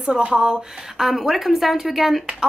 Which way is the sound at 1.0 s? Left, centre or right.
Centre.